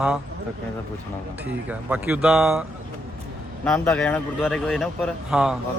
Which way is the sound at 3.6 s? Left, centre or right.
Centre.